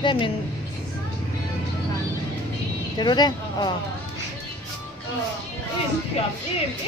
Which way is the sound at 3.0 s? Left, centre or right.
Centre.